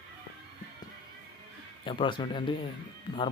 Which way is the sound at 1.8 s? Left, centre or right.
Centre.